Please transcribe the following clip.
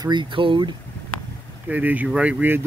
3 code. Okay, there's your right rear